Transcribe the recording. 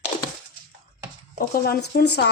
ఒక 1 స్పూన్.